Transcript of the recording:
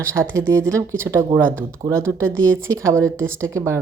সাথে দিয়ে দিলাম কিছুটা গুঁড়া দুধ। গুঁড়া দুধটা দিয়েছি খাবারের টেস্টটাকে বাড়ানোর।